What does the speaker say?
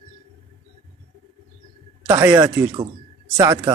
تحياتي لكم، سعد.